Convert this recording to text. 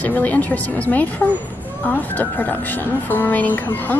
Really interesting. It was made from after production from remaining components.